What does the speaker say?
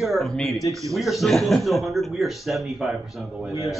Of meetings. We are so close to 100. We are 75% of the way there.